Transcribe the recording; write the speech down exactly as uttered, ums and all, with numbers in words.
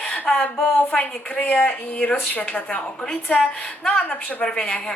E, bo fajnie kryje i rozświetla tę okolicę. No a na przebarwieniach.